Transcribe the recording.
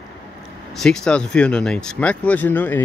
6.490 Mark weiß ich noch, eine.